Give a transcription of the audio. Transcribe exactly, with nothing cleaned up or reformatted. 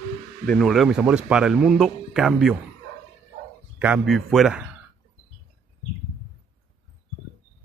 De Nuevo Laredo, mis amores, para el mundo, cambio. Cambio y fuera.